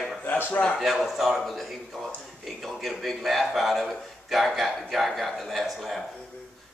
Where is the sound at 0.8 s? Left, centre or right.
Centre.